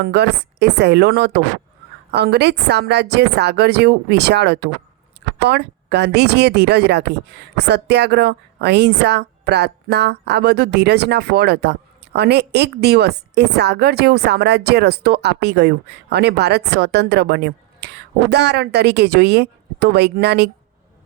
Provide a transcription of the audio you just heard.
સંઘર્ષ એ સહેલો નહોતો. અંગ્રેજ સામ્રાજ્ય સાગર જેવું વિશાળ હતું, પણ ગાંધીજીએ ધીરજ રાખી. સત્યાગ્રહ, અહિંસા, પ્રાર્થના, આ બધું ધીરજના ફળ હતા અને એક દિવસ એ સાગર જેવું સામ્રાજ્ય રસ્તો આપી ગયું અને ભારત સ્વતંત્ર બન્યું. ઉદાહરણ તરીકે જોઈએ તો વૈજ્ઞાનિક.